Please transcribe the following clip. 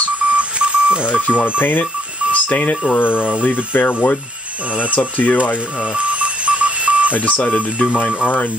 If you want to paint it, stain it, or leave it bare wood, that's up to you. I decided to do mine orange.